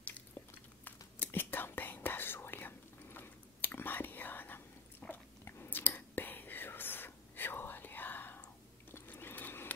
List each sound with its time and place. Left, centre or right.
0.8 s whispering: left
5.0 s biting: centre
5.4 s whispering: left
8.9 s a sound: left